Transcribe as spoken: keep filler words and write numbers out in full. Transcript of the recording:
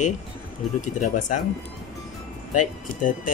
Dua-dua kita dah pasang. Right, kita test.